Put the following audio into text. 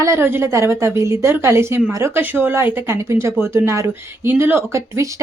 చాలా రోజుల తర్వాత వీళ్ళిద్దరూ కలిసి మరొక షోలో అయితే కనిపించబోతున్నారు. ఇందులో ఒక ట్విస్ట్.